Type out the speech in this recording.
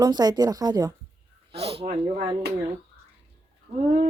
ลมใส่ติราคาเดียว เอาห่อนอยู่บ้านนี่ยัง